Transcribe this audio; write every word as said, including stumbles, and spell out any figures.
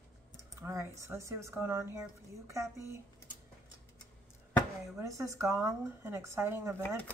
All right, so let's see what's going on here for you, Cappy. All right, what is this gong? An exciting event.